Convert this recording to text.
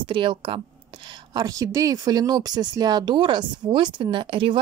Стрелка. Орхидеи Фаленопсис леодора свойственна